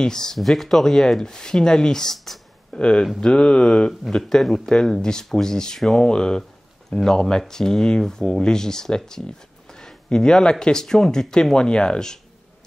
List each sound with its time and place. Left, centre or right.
0.0 s speech: centre
2.7 s speech: centre
3.2 s a sound: centre
4.3 s speech: centre
6.0 s speech: centre